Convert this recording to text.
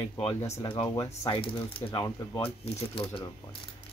एक बॉल जैसा लगा हुआ है, साइड में उसके राउंड पे बॉल, नीचे क्लोजर में बॉल।